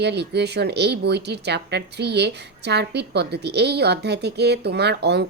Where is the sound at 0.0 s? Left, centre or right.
Right.